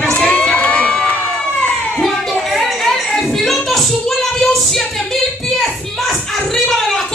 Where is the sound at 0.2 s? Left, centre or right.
Centre.